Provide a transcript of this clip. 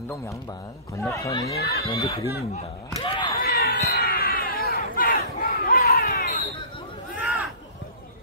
양반, 건너편이 연주 그린입니다.